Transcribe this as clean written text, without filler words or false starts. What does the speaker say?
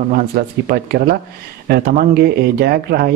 වහන්සේලා සිහිපත් කරලා තමන්ගේ ජයග්‍රහය.